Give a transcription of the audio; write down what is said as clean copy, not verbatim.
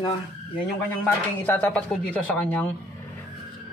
Yan yung kanyang marking, itatapat ko dito sa kanyang.